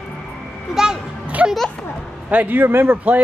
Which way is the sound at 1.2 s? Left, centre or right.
Right.